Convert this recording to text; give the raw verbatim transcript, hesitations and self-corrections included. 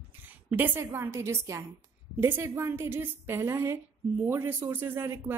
Disadvantages क्या हैं? Disadvantages पहला है more resources are required.